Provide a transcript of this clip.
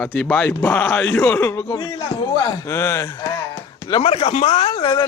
อธิบายบายอยู่ นี่หลังหัว เออ แล้วมันก็มาเลยนะ